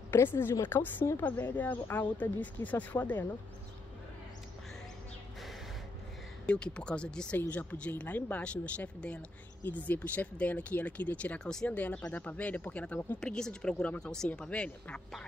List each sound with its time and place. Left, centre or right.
0.1 s a woman's voice: left
1.2 s speech: left
6.4 s speech: centre
13.2 s speech: centre